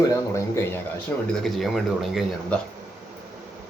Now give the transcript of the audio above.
വരാൻ തുടങ്ങിക്കഴിഞ്ഞാൽ, കാശിന് വേണ്ടി ഇതൊക്കെ ചെയ്യാൻ വേണ്ടി തുടങ്ങിക്കഴിഞ്ഞാൽ എന്താ?